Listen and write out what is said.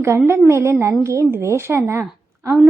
ಗಂಡನ ಮೇಲೆ ನನಗೇನು ದ್ವೇಷನಾ? ಅವನು.